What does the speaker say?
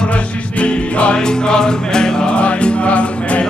Resistir, ay Carmela, ay Carmela.